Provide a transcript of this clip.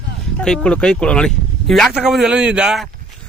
ಕೈ ಕೊಡು, ಕೈ ಕೊಡು. ನೋಡಿ, ಇವು ಯಾಕೆ ತಗೊಬಂದಿಲ್ಲ ನೀ?